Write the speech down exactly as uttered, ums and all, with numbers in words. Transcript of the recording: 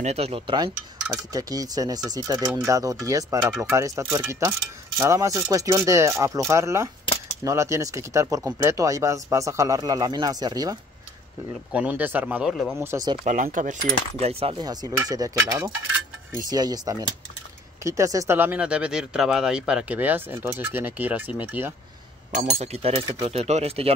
Camionetas lo traen, así que aquí se necesita de un dado diez para aflojar esta tuerquita. Nada más es cuestión de aflojarla, no la tienes que quitar por completo. Ahí vas, vas a jalar la lámina hacia arriba con un desarmador. Le vamos a hacer palanca a ver si ya ahí sale. Así lo hice de aquel lado y sí, ahí está, mira. Quitas esta lámina, debe de ir trabada ahí para que veas, entonces tiene que ir así metida. Vamos a quitar este protector, este ya